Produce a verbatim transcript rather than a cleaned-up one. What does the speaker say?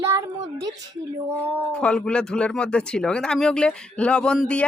মধ্যে ছিল। ফলগুলো ধুলোর মধ্যে ছিল, কিন্তু আমি ওগুলো লবণ দিয়ে।